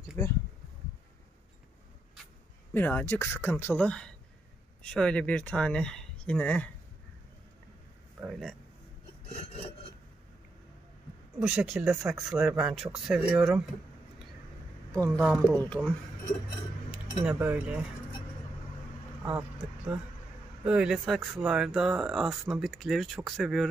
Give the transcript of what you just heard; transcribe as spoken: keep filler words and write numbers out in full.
Gibi birazcık sıkıntılı. Şöyle bir tane yine böyle bu şekilde saksıları ben çok seviyorum. Bundan buldum. Yine böyle altlıklı. Böyle saksılarda aslında bitkileri çok seviyorum.